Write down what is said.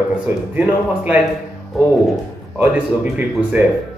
So Dino was like, oh, all these Obi people say.